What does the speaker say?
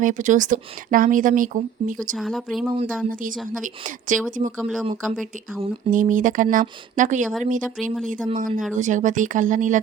వైపు చూస్తూ, నా మీద మీకు మీకు చాలా ప్రేమ ఉందా అన్నది జాహ్నవి. జగపతి ముఖంలో ముఖం పెట్టి, అవును, నీ మీద కన్నా నాకు ఎవరి మీద ప్రేమ లేదమ్మా అన్నాడు జగపతి కళ్ళ నీళ్ళ.